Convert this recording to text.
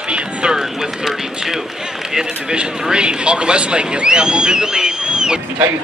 In third with 32. In Division 3, Harvard Westlake has now moved in the lead. With tell you.